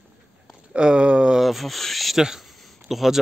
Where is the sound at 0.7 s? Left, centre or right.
Centre.